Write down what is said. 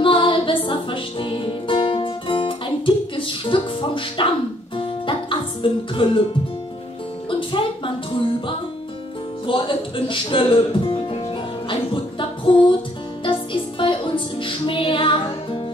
Mal besser versteht. Ein dickes Stück vom Stamm, dat as en Köllep. Und fällt man drüber, wor et en Stölp. Ein Butterbrot, das ist bei uns en Schmäh.